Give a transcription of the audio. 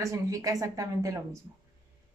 Significa exactamente lo mismo.